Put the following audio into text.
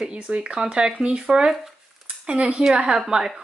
Could easily contact me for it. And then here I have my